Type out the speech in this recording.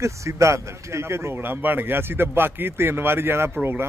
سدھا اندر، ٹھیک اے جی۔ پروگرام بن گیا سی تے باقی تن واری جانا پروگرام۔